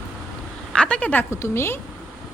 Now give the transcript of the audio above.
আতাকে ডাকো তুমি।